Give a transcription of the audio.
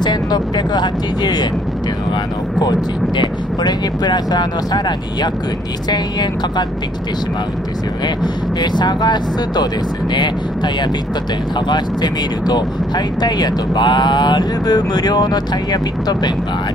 1680円っていうのが工賃で、これにプラスさらに約2000円かかってきてしまうんですよね。で、探すとですね、タイヤピット店探してみると、ハイタイヤとバルブ無料のタイヤピットペンがあ